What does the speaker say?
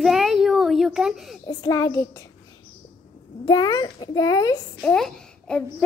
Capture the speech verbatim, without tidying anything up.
Where you, you can slide it. Then there is a, a